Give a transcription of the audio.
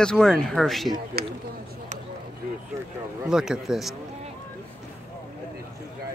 We're in Hershey. Look at this.